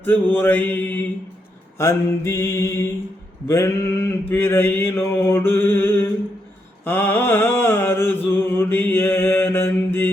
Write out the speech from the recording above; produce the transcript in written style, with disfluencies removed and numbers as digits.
உரை அந்தி வெண்பிறையினோடு ஆறு சூடிய நந்தி.